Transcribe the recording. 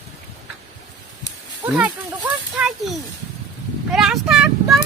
কোথায় টুনটু, কোথায় কি রাস্তা একদম।